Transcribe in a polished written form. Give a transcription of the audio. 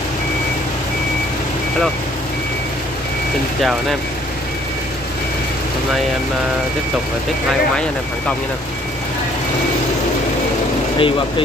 Hello, xin chào anh em. Hôm nay em tiếp tục là tiếp hai con máy anh em thành công nha anh em. Iwaki.